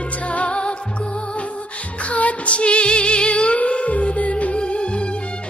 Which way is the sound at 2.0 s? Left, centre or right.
Left.